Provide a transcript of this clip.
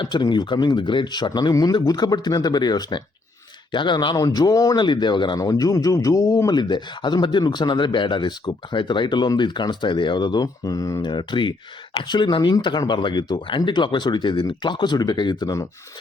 Capturing you coming the great shot. ನನಗೆ ಮುಂದೆ ಗುದ್ಕೊಬಿಡ್ತೀನಿ ಅಂತ ಬೇರೆ ಯೋಚನೆ. ಯಾಕಂದ್ರೆ ನಾನು ಒಂದು ಜೋನಲ್ಲಿದ್ದೆ ಅವಾಗ, ನಾನು ಒಂದು ಜೂಮ್ ಜೂಮ್ ಜೂಮಲ್ಲಿದ್ದೆ. ಅದ್ರ ಮಧ್ಯೆ ನುಗ್ಸೋಣ ಅಂದರೆ ಬೇಡ, ರಿಸ್ಕು ಆಯ್ತು. ರೈಟಲ್ಲಿ ಒಂದು ಇದು ಕಾಣಿಸ್ತಾ ಇದೆ, ಯಾವುದದು, ಟ್ರೀ. ಆ್ಯಕ್ಚುಲಿ ನಾನು ಹಿಂಗೆ ತಗೊಂಡ್ಬಾರ್ದಾಗಿತ್ತು, ಆ್ಯಂಟಿ ಕ್ಲಾಕ್ ವೈಸ್ ಹೊಡಿತಾ ಇದ್ದೀನಿ, ಕ್ಲಾಕ್ ವೈಸ್ ಹೊಡಿಬೇಕಾಗಿತ್ತು ನಾನು.